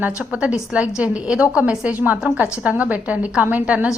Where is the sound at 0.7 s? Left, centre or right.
Centre.